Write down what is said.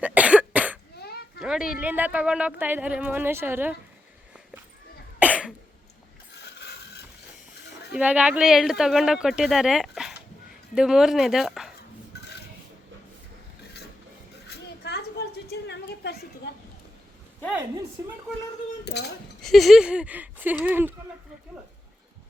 ನೋಡಿ, ಇಲ್ಲಿಂದ ತಗೊಂಡು ಹೋಗ್ತಾ ಇದ್ದಾರೆ ಮೋನೇಶ್ ಅವರು. ಇವಾಗಲೇ ಎರಡು ತಗೊಂಡೋಗಿ ಕೊಟ್ಟಿದ್ದಾರೆ, ಇದು ಮೂರನೇದು. ಈ ಕಾಜುಗಳು ಚುಚ್ಚಿದ್ರೆ ನಮಗೆ ಪರಿಸ್ಥಿತಿಗ. ಏ, ನೀನು ಸಿಮೆಂಟ್ ಕೊಡ್ಲಾರ್ದು ಅಂತ. ಸಿಮೆಂಟ್.